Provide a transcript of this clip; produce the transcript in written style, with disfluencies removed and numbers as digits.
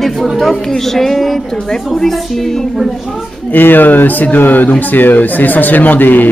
Des photos que j'ai trouvées pour ici. Et donc c'est essentiellement des.